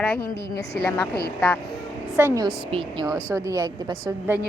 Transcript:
Hindi nyo sila makita sa newsfeed nyo. So, diba? Sundan nyo.